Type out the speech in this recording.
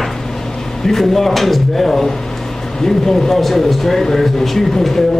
You can lock this down. You can pull across here with a straight razor, and she can push down.